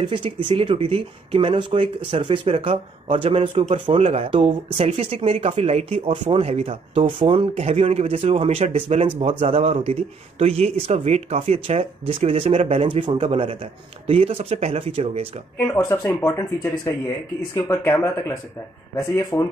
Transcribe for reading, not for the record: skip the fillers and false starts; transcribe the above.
Selfie stick इसीलिए टूटी थी कि मैंने उसको एक सरफेस पे रखा और जब मैंने उसके ऊपर फ़ोन लगाया तो सेल्फी स्टिक मेरी काफ़ी लाइट थी और फ़ोन हैवी था। तो फ़ोन हैवी होने की वजह से वो हमेशा डिसबैलेंस बहुत ज़्यादा बार होती थी। तो ये इसका वेट काफ़ी अच्छा है, जिसकी वजह से मेरा बैलेंस भी फ़ोन का बना रहता है। तो ये तो सबसे पहला फीचर हो गया इसका। सेकंड और सबसे इंपॉर्टेंट फीचर इसका ये है कि इसके ऊपर कैमरा तक लग सकता है। वैसे ये फ़ोन